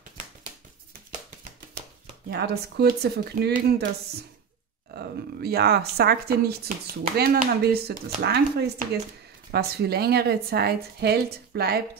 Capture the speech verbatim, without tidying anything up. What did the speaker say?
Ja, das kurze Vergnügen, das ähm, ja, sagt dir nicht so zu. Wenn, dann, dann willst du etwas Langfristiges, was für längere Zeit hält, bleibt.